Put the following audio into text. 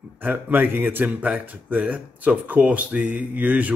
making its impact there. So of course the usual.